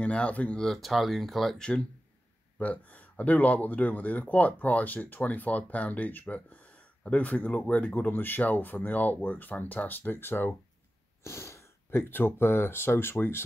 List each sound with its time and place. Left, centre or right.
0.0 s speech: centre
0.6 s speech: centre
2.6 s speech: left
11.2 s speech: left